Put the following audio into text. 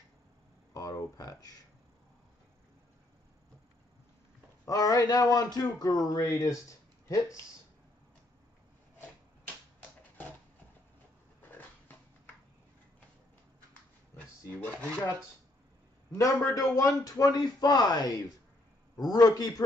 Auto patch. All right, now on to greatest hits. Let's see what we got. Number to 125, rookie.